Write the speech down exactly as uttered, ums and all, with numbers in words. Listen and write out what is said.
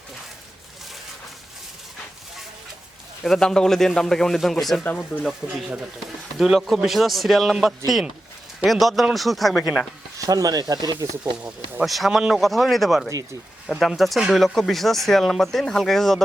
এটার দামটা বলে দিন, দামটা কেমন নির্ধারণ করছেন? এটার দামও দুই লক্ষ বিশ হাজার টাকা। দুই লক্ষ বিশ হাজার, সিরিয়াল নাম্বার তিন। এখানে দরদামের কোনো সুযোগ থাকবে কিনা? সম্মানের খাতিরে কিছু কম হবে ভাই। ও সামান্য কথা বলে নিতে পারবে। জি জি। এর দাম চাচ্ছেন দুই লক্ষ বিশ হাজার, সিরিয়াল নাম্বার তিন, হালকা কিছু দরদাম।